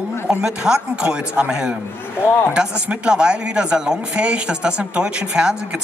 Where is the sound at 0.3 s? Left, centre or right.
Centre.